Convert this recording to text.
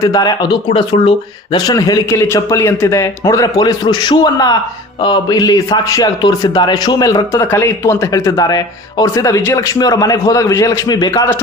ಅದು ಕೂಡ ಸುಳ್ಳು. ದರ್ಶನ್ ಹೇಳಿಕೆಯಲ್ಲಿ ಚಪ್ಪಲಿ ಅಂತಿದೆ. ನೋಡಿದ್ರೆ ಪೊಲೀಸರು ಶೂ ಅನ್ನ ಇಲ್ಲಿ ಸಾಕ್ಷಿಯಾಗಿ ತೋರಿಸಿದ್ದಾರೆ. ಶೂ ಮೇಲೆ ರಕ್ತದ ಕಲೆ ಇತ್ತು ಅಂತ ಹೇಳ್ತಿದ್ದಾರೆ. ಅವ್ರು ಸೀದಾ ವಿಜಯಲಕ್ಷ್ಮಿ ಅವರ ಮನೆಗೆ ಹೋದಾಗ ವಿಜಯಲಕ್ಷ್ಮಿ ಬೇಕಾದಷ್ಟು.